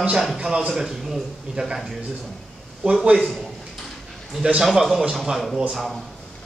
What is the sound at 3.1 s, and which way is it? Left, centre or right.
Speech, centre.